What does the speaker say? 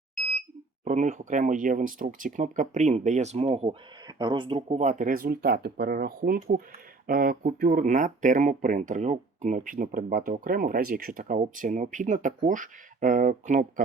Про них окремо є в інструкції. Кнопка Print дає змогу роздрукувати результати перерахунку купюр на термопринтер. Його необхідно придбати окремо, в разі якщо така опція необхідна. Також кнопка